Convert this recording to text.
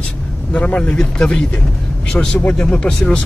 Нормальный вид Тавриды. Что сегодня мы просили.